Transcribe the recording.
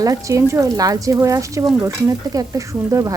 Colour change হয়ে লালচে হয়ে আসছে এবং রসুনের থেকে একটা সুন্দর।